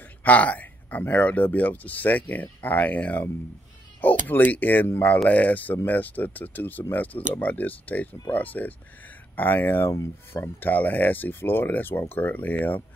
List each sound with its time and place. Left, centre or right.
0.2 s speech: left
10.7 s speech: left